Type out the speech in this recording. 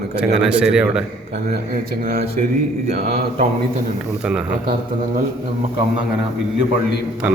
ചങ്ങനാശ്ശേരി അവിടെ? ചങ്ങനാശ്ശേരി ആ ടൗണിൽ തന്നെ. ടൗണിൽ തന്നെ. കറുത്തതങ്ങൾ മക്കാമെന്ന് അങ്ങനെ വലിയ പള്ളി.